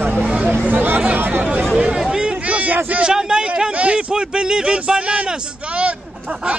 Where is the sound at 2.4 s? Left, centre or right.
Right.